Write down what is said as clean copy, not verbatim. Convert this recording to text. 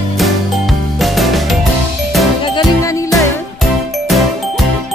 Gagaling na nila eh.